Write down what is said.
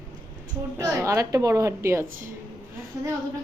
ছোট। আর একটা বড় হাড্ডি আছে। একসাথে অতটা।